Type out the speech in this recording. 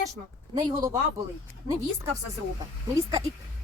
Звісно, в неї голова болить, невістка все зробить. Невістка і.